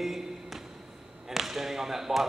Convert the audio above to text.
And extending on that bottom.